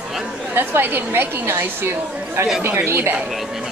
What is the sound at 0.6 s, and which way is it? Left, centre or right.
A woman's voice, right.